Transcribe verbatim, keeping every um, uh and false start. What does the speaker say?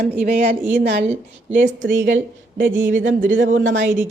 ഇവയാൽ ഈ നാളിലെ സ്ത്രീകളുടെ ജീവിതം ദുരിതപൂർണമായിരിക്കും.